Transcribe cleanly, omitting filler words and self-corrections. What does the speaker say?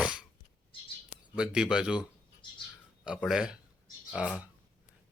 બધી બાજુ આપણે આ.